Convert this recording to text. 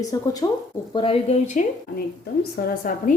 શકો છો, ઉપર આવી ગયું છે અને એકદમ સરસ આપણી.